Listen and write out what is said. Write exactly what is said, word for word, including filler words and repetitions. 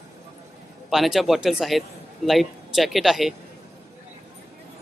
पाण्याच्या बॉटल्स आहेत, life jacket आहे.